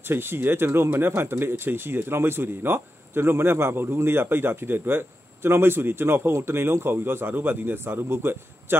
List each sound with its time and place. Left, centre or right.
0.0 s speech: right